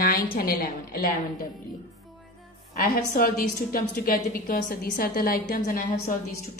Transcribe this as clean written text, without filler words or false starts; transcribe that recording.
9, 10, 11, 11w. I have solved these two terms together because these are the like terms, and I have solved these two